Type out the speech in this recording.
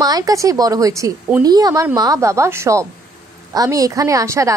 মায়ের কাছেই বড় হয়েছি, উনিই আমার মা বাবা সব। আমি এখানে আসার